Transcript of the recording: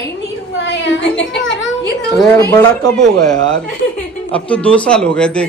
नहीं हुआ यार। ये तो अरे यार बड़ा कब होगा यार, अब तो 2 साल हो गए। देख।